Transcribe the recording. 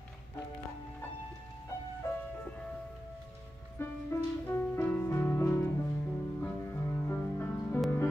(no speech)